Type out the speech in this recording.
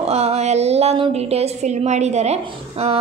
ಎಲ್ಲನೂ details fill ಮಾಡಿದ್ದಾರೆ.